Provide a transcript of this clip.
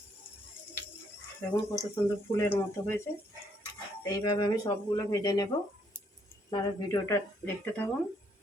দেখুন কত সুন্দর ফুলের মতো হয়েছে। এইভাবে আমি সবগুলো ভেজে নেব। আপনারা ভিডিওটা দেখতে থাকুন।